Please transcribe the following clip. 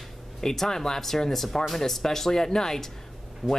A time lapse here in this apartment, especially at night.